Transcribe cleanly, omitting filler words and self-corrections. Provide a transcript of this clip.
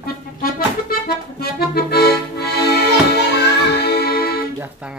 Ya están.